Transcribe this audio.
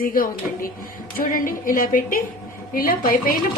ఈజీగా ఉందండి. చూడండి, ఇలా పెట్టి ఇలా పై పైన.